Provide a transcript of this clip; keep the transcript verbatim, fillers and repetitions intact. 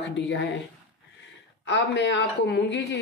दिया है। अब मैं आपको मूंगी की।